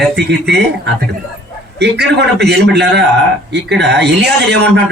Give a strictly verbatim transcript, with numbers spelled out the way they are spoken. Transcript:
బ్రతికితే అతడు. ఇక్కడ కూడా దేవుని బిడ్డలారా, ఇక్కడ ఎలియాజరు ఏమంటున్నాడు?